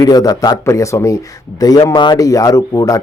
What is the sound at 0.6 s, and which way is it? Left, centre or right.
A man's voice, left.